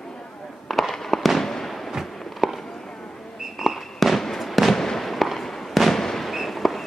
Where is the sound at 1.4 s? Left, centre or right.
Centre.